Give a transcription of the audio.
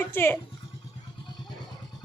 Che.